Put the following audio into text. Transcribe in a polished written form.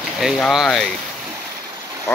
AI.